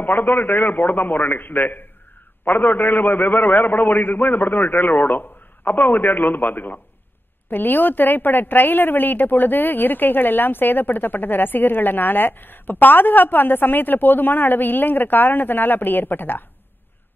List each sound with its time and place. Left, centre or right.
0.0 s a woman's voice: left